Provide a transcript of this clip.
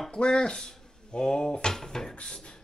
Glass, all fixed.